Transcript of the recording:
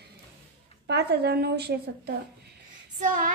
5970. 6.